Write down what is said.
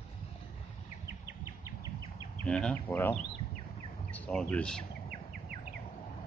Yeah, well, some of these.